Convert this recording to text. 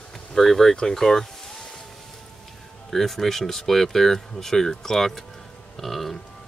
Very, very clean car. Your information display up there will show your clock.